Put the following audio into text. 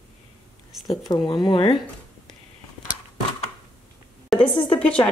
Let's look for one more. This is the picture I